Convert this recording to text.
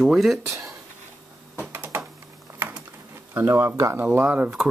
Enjoyed it. I know I've gotten a lot of